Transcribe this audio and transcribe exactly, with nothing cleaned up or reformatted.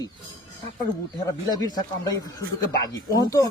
তারপরে উঠে এরা বিলাবির থাক, আমরা এই সুযোগে বাগি। ওহন তো।